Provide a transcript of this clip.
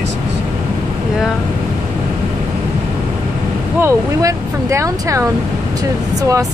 Yeah. Whoa, we went from downtown to Tsawwassen